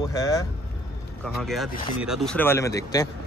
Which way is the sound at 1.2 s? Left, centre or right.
Centre.